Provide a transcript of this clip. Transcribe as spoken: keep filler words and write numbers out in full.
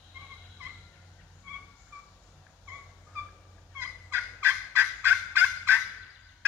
(no speech)